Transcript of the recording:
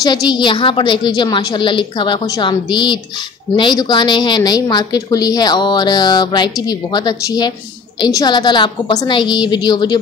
अच्छा जी, यहाँ पर देख लीजिए माशाल्लाह लिखा हुआ है, खुश आमदीद। नई दुकानें हैं, नई मार्केट खुली है और वैरायटी भी बहुत अच्छी है। इंशाअल्लाह ताला आपको पसंद आएगी ये वीडियो।